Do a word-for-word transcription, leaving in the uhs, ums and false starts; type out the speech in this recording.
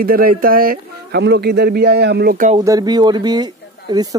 इधर रहता है, हम लोग इधर भी आए, हम लोग का उधर भी और भी रिश्ते।